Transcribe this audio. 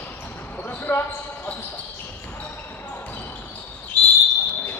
Dobra pióra, asysta.